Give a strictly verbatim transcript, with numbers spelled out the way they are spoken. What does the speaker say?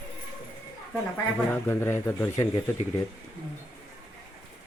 चला, पाया पडा. गणरायाचं दर्शन घेतो तिकडे.